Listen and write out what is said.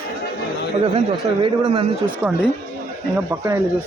Okay friends, ఒకసారి wait కూడా మీరు అన్ని చూసుకోండి. ఇంకా పక్కన వెళ్ళి చూసుకోండి.